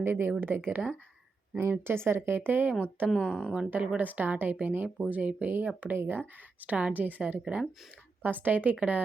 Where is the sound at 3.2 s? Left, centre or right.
Left.